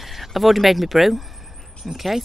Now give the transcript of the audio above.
I've already made my brew. Okay,